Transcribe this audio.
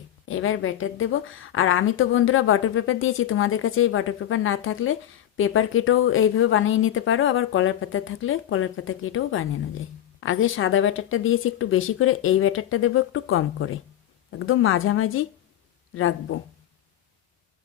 এবার ব্যাটার দেবো। আর আমি তো বন্ধুরা বাটার পেপার দিয়েছি, তোমাদের কাছে এই বাটার পেপার না থাকলে পেপার কেটেও এইভাবে বানিয়ে নিতে পারো, আবার কলার পাতা থাকলে কলার পাতা কেটেও বানানো যায়। আগে সাদা ব্যাটারটা দিয়েছি একটু বেশি করে, এই ব্যাটারটা দেবো একটু কম করে, একদম মাঝামাঝি রাখবো।